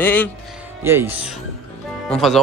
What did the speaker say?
E é isso. Vamos fazer.